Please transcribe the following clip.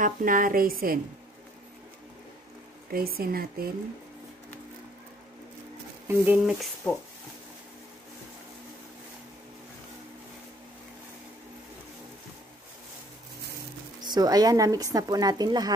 Cup na raisin. Raisin natin. And then mix po. So, ayan, na-mix na po natin lahat.